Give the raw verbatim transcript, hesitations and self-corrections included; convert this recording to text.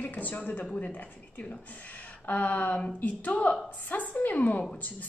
Prilika će ovde da bude definitivno. Um, I to sasvim je moguće da